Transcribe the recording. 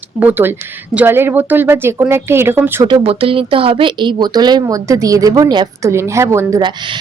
বোতল, জলের বোতল বা যে কোনো একটা এরকম ছোট বোতল নিতে হবে। এই বোতলের মধ্যে দিয়ে দেবো ন্যাপথলিন। হ্যাঁ বন্ধুরা,